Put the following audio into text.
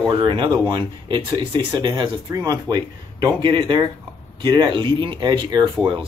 Order another one. They said it has a 3-month wait. Don't get it there. Get it at Leading Edge Airfoils.